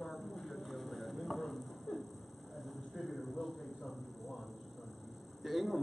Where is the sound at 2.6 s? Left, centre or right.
Centre.